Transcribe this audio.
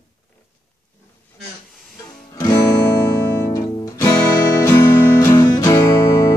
(no speech)